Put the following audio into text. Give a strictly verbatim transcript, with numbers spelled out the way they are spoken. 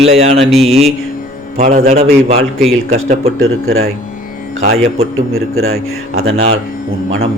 பிள்ளையான நீ பல தடவை வாழ்க்கையில் கஷ்டப்பட்டு இருக்கிறாய், காயப்பட்டும் இருக்கிறாய். அதனால் உன் மனம்.